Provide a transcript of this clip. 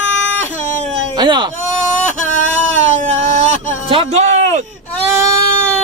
Ano? Sagot!